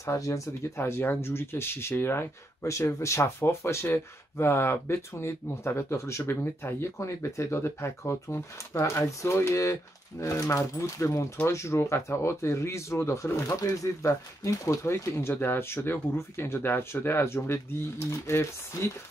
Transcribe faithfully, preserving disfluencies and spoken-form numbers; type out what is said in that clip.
هر جنس دیگه، ترجیحاً جوری که شیشه رنگ باشه، شفاف باشه و بتونید محتویات داخلش رو ببینید، تهیه کنید به تعداد pack هاتون و اجزای مربوط به مونتاژ رو، قطعات ریز رو داخل اونها بریزید و این کدهایی که اینجا درج شده، حروفی که اینجا درج شده از جمله D E F C.